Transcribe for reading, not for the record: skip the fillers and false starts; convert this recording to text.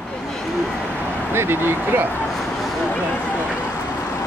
ね、リリークラ。